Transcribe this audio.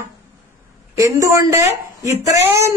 എന്തുകൊണ്ട് ഇത്രയും